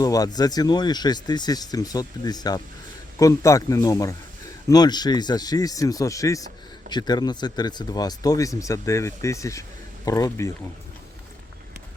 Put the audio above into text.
За ціною 6750. Контактний номер 066 706 14 32, 189 тисяч пробігу.